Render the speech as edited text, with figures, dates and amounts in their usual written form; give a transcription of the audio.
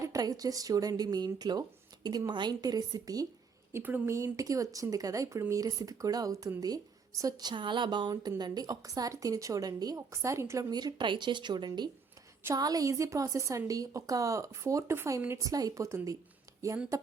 Try చేసి చూడండి మీ ఇంట్లో. ఇది మా ఇంటి రెసిపీ. ఇప్పుడు మీ ఇంటికి వచ్చింది కదా, ఇప్పుడు మీ రెసిపీ కూడా అవుతుంది. సో చాలా బాగుంటుందండి. ఒకసారి తిని చూడండి, ఒకసారి ఇంట్లో మీరు ట్రై చేసి చూడండి. చాలా ఈజీ ప్రాసెస్ అండి. ఒక 4 to 5 మినిట్స్లో అయిపోతుంది. ఎంత